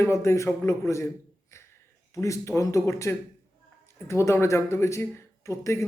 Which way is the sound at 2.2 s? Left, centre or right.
Left.